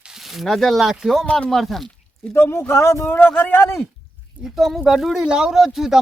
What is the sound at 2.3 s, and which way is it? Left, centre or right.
Speech, left.